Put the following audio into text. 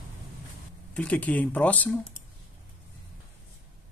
Clique aqui em próximo.